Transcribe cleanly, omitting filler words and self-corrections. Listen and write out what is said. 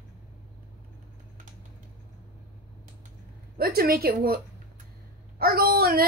We have to make it work. Our goal in